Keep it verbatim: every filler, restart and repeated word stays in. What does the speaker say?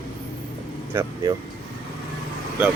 ครับเดี๋ยว เรา